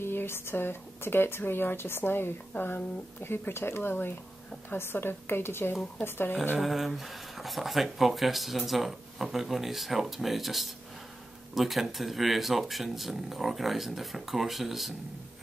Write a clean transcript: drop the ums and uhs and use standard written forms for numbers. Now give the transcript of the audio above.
Years to get to where you are just now. Who particularly has sort of guided you in this direction? I think Paul Kesterson's a big one. He's helped me just look into the various options and organising different courses and